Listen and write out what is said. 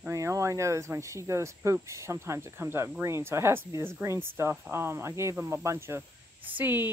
I mean, all I know is when she goes poop, sometimes it comes out green, so it has to be this green stuff. I gave them a bunch of seeds.